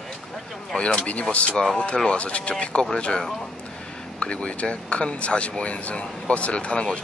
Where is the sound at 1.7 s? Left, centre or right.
Centre.